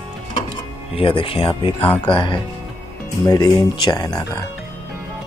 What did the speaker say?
यह देखें आप, ये कहाँ का है, मेड इन चाइना का।